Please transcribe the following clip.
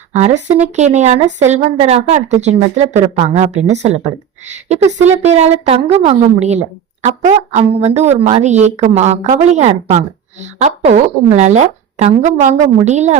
அரசனுக்கு இணையான செல்வந்தராக அடுத்த ஜென்மத்துல பிறப்பாங்க அப்படின்னு சொல்லப்படுது. இப்ப சில பேரால தங்கம் வாங்க முடியல, அப்போ அவங்க வந்து ஒரு மாதிரி ஏக்கமா கவலையா இருப்பாங்க. அப்போ உங்களால தங்கம் வாங்க முடியல.